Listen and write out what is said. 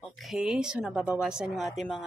Okay, so nababawasan yung ating mga